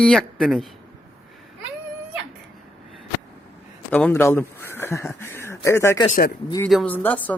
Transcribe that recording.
Manyak deney. Manyak. Tamamdır, aldım. Evet arkadaşlar, bir videomuzun daha sonuna.